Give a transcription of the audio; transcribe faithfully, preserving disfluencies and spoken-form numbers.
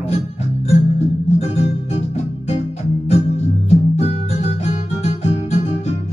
(no speech)